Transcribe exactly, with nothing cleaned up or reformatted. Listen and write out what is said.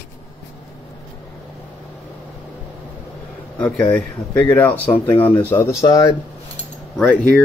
Okay, I figured out something on this other side. Right here.